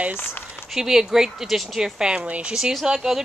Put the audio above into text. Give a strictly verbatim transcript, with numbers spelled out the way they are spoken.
She'd be a great addition to your family. She seems to like other